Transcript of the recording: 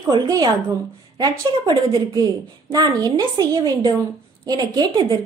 கொள்கையாகும். ரட்சிக்கப்படுவதற்கு நான் என்ன செய்ய வேண்டும் என கேட்டதற்கு.